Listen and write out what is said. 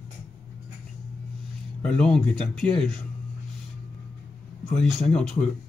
La langue est un piège. Il faut distinguer entre